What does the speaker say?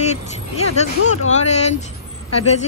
Yeah, that's good. Orange. R.